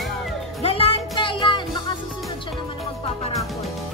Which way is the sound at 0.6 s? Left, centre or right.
Centre.